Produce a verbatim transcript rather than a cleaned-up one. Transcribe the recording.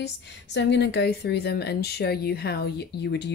So I'm gonna go through them and show you how you would use.